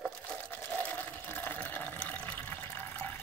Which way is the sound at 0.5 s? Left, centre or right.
Left.